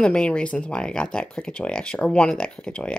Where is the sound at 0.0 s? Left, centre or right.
Left.